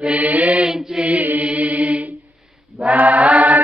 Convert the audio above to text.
Rinci.